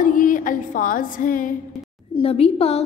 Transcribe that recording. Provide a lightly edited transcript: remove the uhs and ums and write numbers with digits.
ये अल्फाज हैं नबी पाक।